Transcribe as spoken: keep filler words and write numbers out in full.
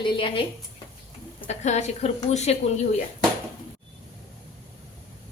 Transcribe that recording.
आलेली आहे. आता ख अशी खरपूस शेकून घेऊया.